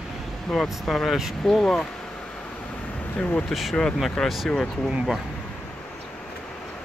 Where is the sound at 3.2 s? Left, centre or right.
Left.